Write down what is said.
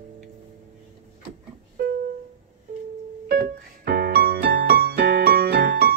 (no speech)